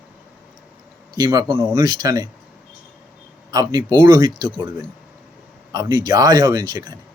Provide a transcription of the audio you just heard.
কিংবা কোনো অনুষ্ঠানে আপনি পৌরোহিত্য করবেন, আপনি জাজ হবেন সেখানে।